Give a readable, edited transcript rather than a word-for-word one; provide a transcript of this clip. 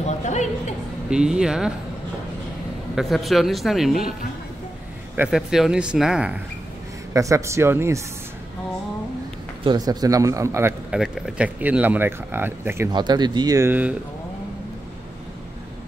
Hotel ini teh. Iya. Resepsionisna Mimi. Resepsionisna. Resepsionis. Oh. Itu resepsionis lamun arek check in, lamun arek check in hotel di dieu. Oh.